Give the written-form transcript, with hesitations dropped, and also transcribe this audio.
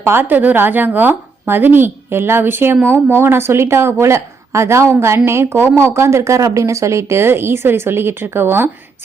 பார்த்ததும் ராஜாங்கம், மதினி எல்லா விஷயமும் மோகனா சொல்லிட்டாக போல, அதான் உங்க அண்ணன் கோமா உட்காந்துருக்காரு அப்படின்னு சொல்லிட்டு ஈஸ்வரி சொல்லிக்கிட்டு இருக்கவும்.